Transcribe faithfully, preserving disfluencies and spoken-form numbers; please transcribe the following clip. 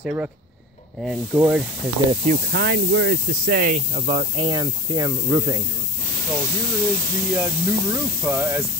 Saybrook, and Gord has got a few kind words to say about A M P M Roofing. So here is the uh, new roof uh, as